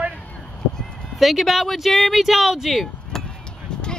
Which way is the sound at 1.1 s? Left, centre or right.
Centre.